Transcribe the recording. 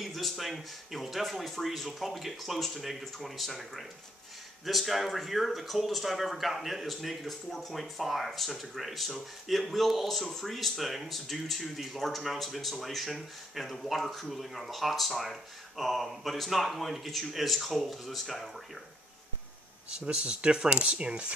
This thing, will definitely freeze. It'll probably get close to negative 20 centigrade. This guy over here, the coldest I've ever gotten it is negative 4.5 centigrade. So it will also freeze things due to the large amounts of insulation and the water cooling on the hot side. But it's not going to get you as cold as this guy over here. So this is difference in